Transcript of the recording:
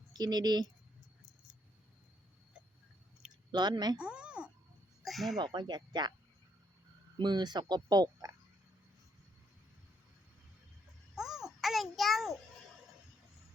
กินดีๆ ร้อนไหม แม่บอกว่าอย่าจับ มือสกปรกอ่ะ อร่อยจัง